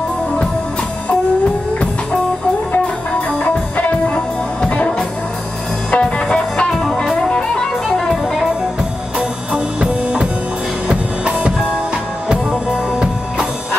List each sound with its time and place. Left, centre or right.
3.1 s music: left; by 8.1 s centre
9.5 s music: centre